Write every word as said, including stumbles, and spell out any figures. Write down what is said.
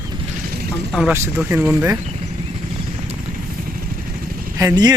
আমরা আসছি দক্ষিণ বন্দে। হ্যাঁ, নিয়ে।